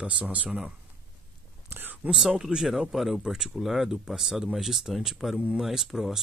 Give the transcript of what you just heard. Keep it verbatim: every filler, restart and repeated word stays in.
Racional. Um salto do geral para o particular, do passado mais distante para o mais próximo.